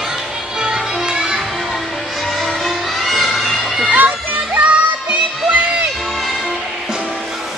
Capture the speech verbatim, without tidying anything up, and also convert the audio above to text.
Alexandra, be quick!